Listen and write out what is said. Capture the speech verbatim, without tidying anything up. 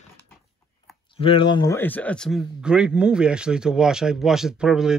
Very long. It's, it's a great movie actually to watch. I watched it probably.